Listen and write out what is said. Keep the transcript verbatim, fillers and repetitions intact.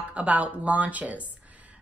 About launches.